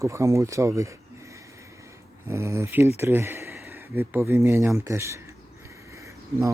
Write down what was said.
Hamulcowych. Filtry powymieniam też. No.